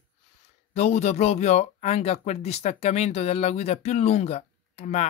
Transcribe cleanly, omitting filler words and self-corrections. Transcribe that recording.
dovuto proprio anche a quel distaccamento della guida più lunga, ma